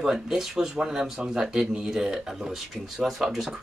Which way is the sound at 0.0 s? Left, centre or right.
Centre.